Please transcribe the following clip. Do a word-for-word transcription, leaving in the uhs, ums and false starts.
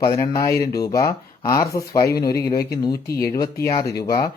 പതിനെണ്ണായിരം രൂപ. R S S ഫൈവിന് ഒരു കിലോയ്ക്ക് നൂറ്റി എഴുപത്തിയാറ് രൂപ.